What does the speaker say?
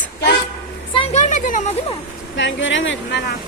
Gel. Sen görmedin ama değil mi? Ben göremedim ben.